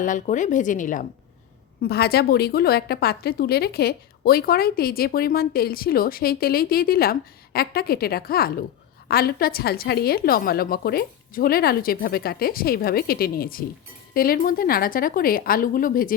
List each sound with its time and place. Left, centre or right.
0.0 s a woman's voice: left